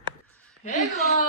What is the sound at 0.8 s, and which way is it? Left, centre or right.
Speech, centre.